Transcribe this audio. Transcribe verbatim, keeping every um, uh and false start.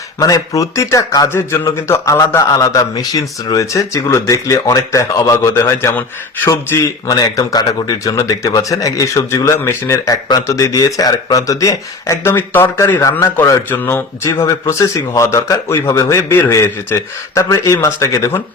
মানে প্রতিটা কাজের জন্য কিন্তু আলাদা আলাদা মেশিনস রয়েছে, যেগুলো দেখলে অনেকটা অবাক হতে হয়। যেমন সবজি মানে একদম কাটাকুটির জন্য দেখতে পাচ্ছেন, এই সবজিগুলো মেশিনের এক প্রান্ত দিয়ে দিয়েছে, আরেক প্রান্ত দিয়ে একদমই তরকারি রান্না করার জন্য যেভাবে প্রসেসিং হওয়া দরকার ওইভাবে হয়ে বের হয়ে এসেছে। তারপরে এই মাছটাকে দেখুন।